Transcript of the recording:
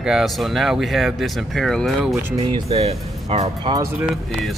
Guys, so now we have this in parallel, which means that our positive is